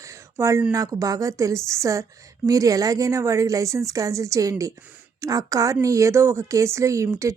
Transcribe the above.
వాళ్ళు నాకు బాగా తెలుసు సార్. మీరు ఎలాగైనా వాడి లైసెన్స్ క్యాన్సిల్ చేయండి. ఆ కార్ని ఏదో ఒక కేసులో ఇమిటేట్.